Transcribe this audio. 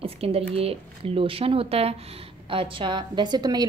इसके अंदर ये लोशन होता है। अच्छा, वैसे तो मैं ये